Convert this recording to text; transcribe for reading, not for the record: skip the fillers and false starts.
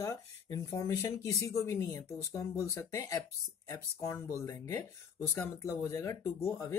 Information किसी को भी नहीं है, तो उसको हम बोल सकते हैं एब्सकॉन्ड बोल देंगे। उसका मतलब हो जाएगा to go away.